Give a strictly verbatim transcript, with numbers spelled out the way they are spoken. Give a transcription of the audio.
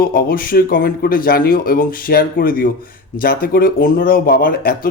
অবশ্যই কমেন্ট করে জানিও এবং শেয়ার করে দিও, যাতে করে অন্যরাও বাবার এত।